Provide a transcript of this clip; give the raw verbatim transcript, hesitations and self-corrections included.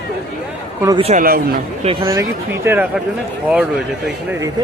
কোনো কিছু অ্যালাউড না। তো এখানে নাকি ফ্রিতে রাখার জন্য ঘর রয়েছে, তো এখানে রেখে।